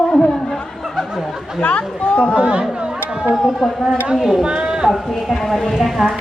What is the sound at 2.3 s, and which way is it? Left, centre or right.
Speech, right.